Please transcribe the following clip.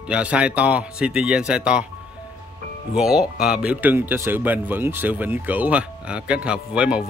Size to, Citizen size to. Gỗ biểu trưng cho sự bền vững, sự vĩnh cửu ha, kết hợp với màu.